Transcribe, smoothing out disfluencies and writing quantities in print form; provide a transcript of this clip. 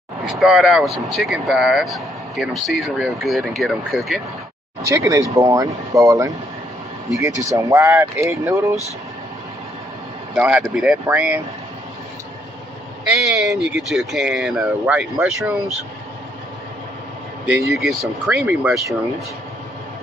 You start out with some chicken thighs, get them seasoned real good and get them cooking. Chicken is boiling. You get you some wide egg noodles. Don't have to be that brand. And you get you a can of white mushrooms. Then you get some creamy mushrooms.